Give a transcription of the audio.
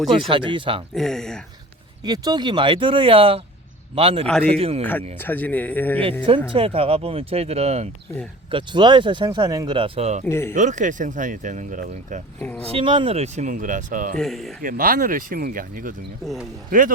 무조건 4지 이상. 예, 예. 이게 쪽이 많이 들어야 마늘이 알이 커지는 거예요. 차지네. 예, 이게 예. 전체 다가 보면 저희들은 예. 그러니까 주아에서 생산한 거라서 예, 예. 이렇게 생산이 되는 거라고. 그러니까 씨마늘을 심은 거라서 예, 예. 이게 마늘을 심은 게 아니거든요. 예, 예. 그래도.